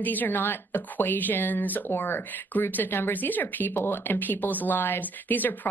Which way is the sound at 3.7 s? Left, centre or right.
Left.